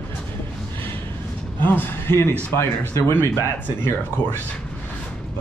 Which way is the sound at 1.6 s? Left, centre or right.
Left.